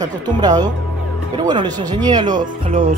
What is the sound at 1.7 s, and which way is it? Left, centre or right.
Speech, centre.